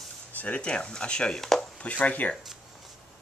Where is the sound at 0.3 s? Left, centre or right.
Left.